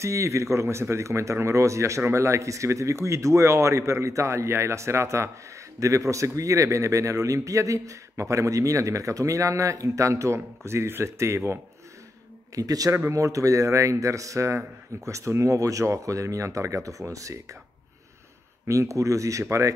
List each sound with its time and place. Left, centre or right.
0.0 s speech: right
12.5 s speech: right
12.9 s speech: right
18.7 s speech: right